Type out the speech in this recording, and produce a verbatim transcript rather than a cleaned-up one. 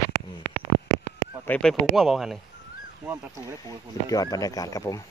อืม ไปไปผูกว่าบ่หันนี่ ง่วงไปผูกได้ผูก สุดยอดบรรยากาศครับผม